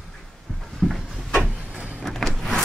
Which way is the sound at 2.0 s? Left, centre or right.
Centre.